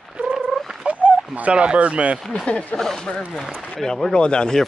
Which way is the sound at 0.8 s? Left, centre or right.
Right.